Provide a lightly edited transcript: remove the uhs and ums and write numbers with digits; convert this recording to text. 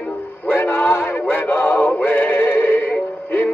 When I went away. In